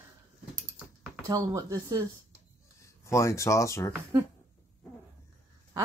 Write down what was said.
Tell them what this is. Flying saucer.